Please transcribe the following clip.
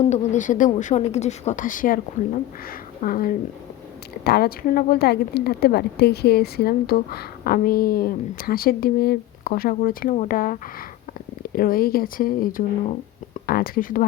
তোমাদের সাথে বসে অনেক কিছু কথা শেয়ার করলাম। আর তাড়া ছিল না বলতে আগের দিন রাতে বাড়ির থেকে খেয়ে এসেছিলাম। তো আমি হাঁসের ডিমের কষা করেছিলাম, ওটা রয়েই গেছে, এই জন্য আজকে শুধু।